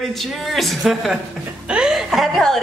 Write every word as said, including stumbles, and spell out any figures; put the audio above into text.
Cheers! Happy holidays.